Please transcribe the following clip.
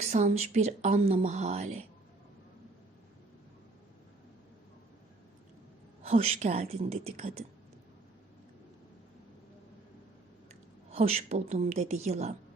Salmış bir anlama hali. Hoş geldin dedi kadın. Hoş buldum dedi yılan.